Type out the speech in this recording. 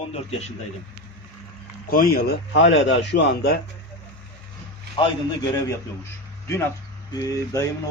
14 yaşındaydım. Konyalı, hala da şu anda Aydın'da görev yapıyormuş. Dün dayımın